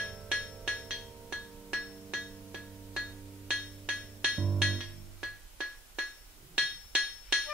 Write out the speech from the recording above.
(no speech)